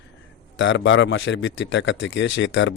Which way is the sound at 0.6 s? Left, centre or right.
Left.